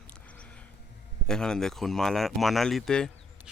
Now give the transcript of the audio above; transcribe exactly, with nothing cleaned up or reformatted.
এখানে দেখুন মালা মানালিতে।